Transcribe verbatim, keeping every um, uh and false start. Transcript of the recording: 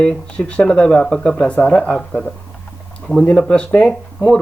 ಶಿಕ್ಷಣದ ವ್ಯಾಪಕ ಪ್ರಸಾರ ಆಗ್ತದೆ. ಮುಂದಿನ ಪ್ರಶ್ನೆ ಮೂರು.